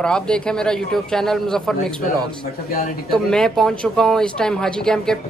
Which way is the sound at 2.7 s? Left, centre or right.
Left.